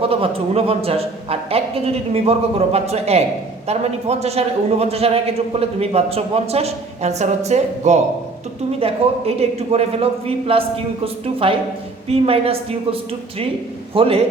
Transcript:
কত পাচ্ছ? 49। আর এককে যদি তুমি বর্গ করো পাচ্ছ 1। তার মানে 50 আর 49 আর একে যোগ করলে তুমি পাচ্ছ 50। অ্যান্সার হচ্ছে গ। তো তুমি দেখো, এইটা একটু করে ফেলো। P plus Q equals to 5, P minus Q equals to 3 হলে।